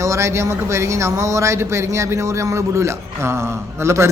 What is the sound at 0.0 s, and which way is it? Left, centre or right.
A man's voice, right.